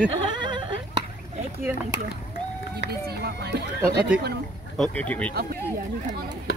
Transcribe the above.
Thank you. Thank you. You busy? You want one? Oh, I'll take. Oh, okay, wait. Yeah, you can.